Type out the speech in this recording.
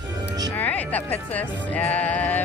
All right, that puts us at